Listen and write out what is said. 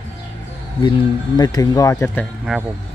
วินไม่ถึงก็อาจจะแตกนะครับผม